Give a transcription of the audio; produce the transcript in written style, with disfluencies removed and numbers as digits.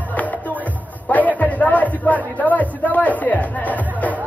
Поехали, давайте, парни, давайте, давайте.